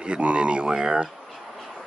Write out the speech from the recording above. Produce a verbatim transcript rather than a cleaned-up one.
Hidden anywhere.